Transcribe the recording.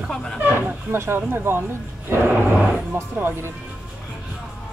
Kameran. Kan man köra med vanlig eller måste det vara grill?